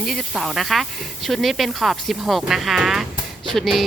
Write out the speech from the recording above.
2022 นะคะ ชุดนี้เป็นขอบ 16 นะคะ ชุดนี้